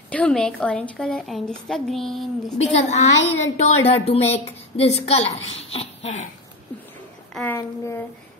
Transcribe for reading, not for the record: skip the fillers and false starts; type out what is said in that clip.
To make orange color, and this is the green. This because I told her to make this color. And.